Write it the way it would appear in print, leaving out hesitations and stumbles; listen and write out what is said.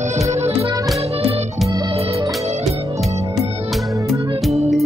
(no speech)